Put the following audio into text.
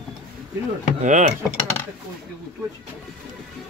Сережа, а? Такую пилу точит?